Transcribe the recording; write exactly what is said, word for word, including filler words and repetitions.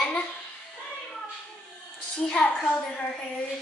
She had curls in her hair.